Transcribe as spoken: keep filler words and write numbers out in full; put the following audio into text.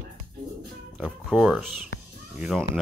Of course, you don't know.